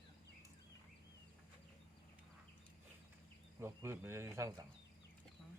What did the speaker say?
โรคพืชมันจะอยู่ข้างหลัง